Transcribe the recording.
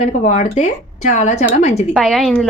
కనుక వాడితే చాలా చాలా మంచిది. పైగా ఇందులో.